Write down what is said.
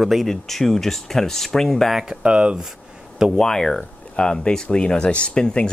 Related to just kind of springback of the wire. Basically, you know, as I spin things